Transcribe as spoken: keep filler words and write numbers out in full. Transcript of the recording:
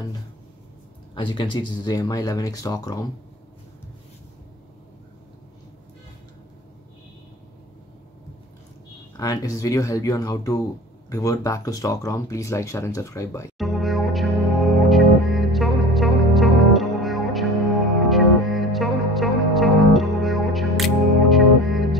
And as you can see, this is the M I eleven X stock ROM. And if this video helped you on how to revert back to stock ROM, please like, share and subscribe. Bye. Tell me what you want, what you need. Tell me, tell me, tell me, tell me what you want, what you need. Tell me, tell me, tell me, tell me what you want, what you need.